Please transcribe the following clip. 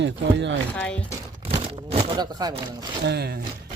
ตัวใหญ่ ไข่ เขาดักตะไคร่เหมือนกันนะครับ เออ